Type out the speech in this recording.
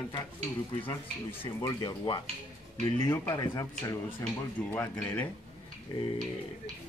Qui représente le symbole des rois. Le lion, par exemple, c'est le symbole du roi Glélé. Et